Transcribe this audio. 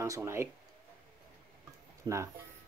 Langsung naik. Nah,